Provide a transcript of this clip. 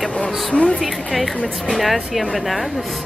Ik heb al een smoothie gekregen met spinazie en banaan. Dus